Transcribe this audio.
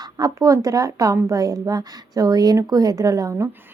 ಅಪ್ಪು ಒಂಥರ ಟಾಮ್ ಬಾಯ್ ಅಲ್ವಾ, ಸೊ ಏನಕ್ಕೂ ಹೆದರಲ್ಲ ಅವನು.